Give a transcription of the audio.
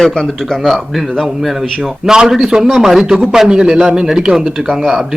உட்காந்துட்டு இருக்காங்க அப்படின்றதான் உண்மையான விஷயம். நான் ஆல்ரெடி சொன்ன மாதிரி தொகுப்பாளினிகள் எல்லாமே நடிக்க வந்துட்டு இருக்காங்க.